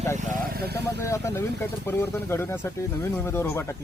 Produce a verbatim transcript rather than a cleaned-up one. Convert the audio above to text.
काय का त्याच्यामध्ये आता नवीन काहीतरी परिवर्तन घडवण्यासाठी नवीन उमेदवार उभा टाकले.